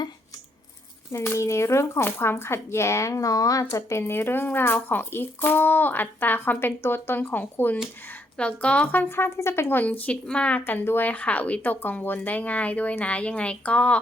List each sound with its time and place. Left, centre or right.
1.1 s speech: left
2.0 s speech: left
3.7 s speech: left
8.4 s speech: left
9.0 s speech: left
9.8 s speech: left
10.6 s speech: left